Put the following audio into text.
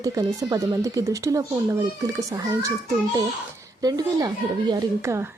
కనీసం 10 మందికి దృష్టిలోపం ఉన్న వ్యక్తులకు సహాయం చేస్తూ ఉంటే 2026 ఇంకా